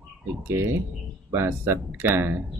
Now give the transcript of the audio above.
អីគេបាទ Z កា។